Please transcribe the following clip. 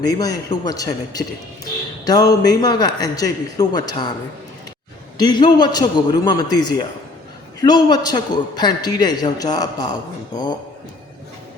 မိန်းမရဲ့လျှို့ဝှက်ချက်ပဲဖြစ်တယ်။ဒါကိုမိန်းမကအံကြိတ်ပြီးလျှို့ဝှက်ထားရမယ်။ဒီလျှို့ဝှက်ချက်ကိုဘယ်သူမှမသိစေရအောင်။လျှို့ဝှက်ချက်ကိုဖန်တီးတဲ့ယောက်ျားအပါအဝင်ပေါ့။